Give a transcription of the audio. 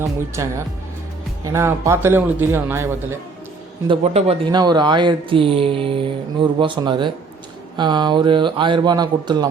தான் முழிச்சாங்க. ஏன்னா பார்த்தாலே உங்களுக்கு தெரியும் நாயை பார்த்தாலே. இந்த பொட்டை பார்த்தீங்கன்னா ஒரு 1100 ரூபா சொன்னார். ஒரு 1000 ரூபானா கொடுத்துடலாம்.